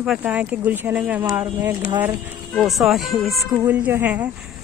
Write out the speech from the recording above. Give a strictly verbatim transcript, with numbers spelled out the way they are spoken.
बताएं कि गुलशन मेमार में घर, वो सॉरी स्कूल जो है।